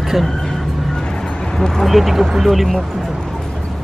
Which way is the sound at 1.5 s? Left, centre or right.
Centre.